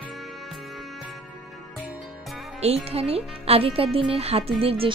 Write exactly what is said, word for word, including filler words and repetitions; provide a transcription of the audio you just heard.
এইখানে আগেকার দিনে হাতিদের যে